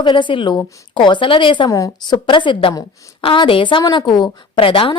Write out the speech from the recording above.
విలసిల్లు కోసల దేశము సుప్రసిద్ధము. ఆ దేశమునకు ప్రధాన